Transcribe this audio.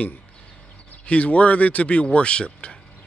He's worthy to be worshiped.